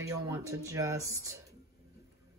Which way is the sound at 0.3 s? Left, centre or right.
Centre.